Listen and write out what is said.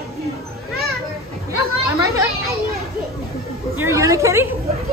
Yeah, I'm right here. You're Unikitty?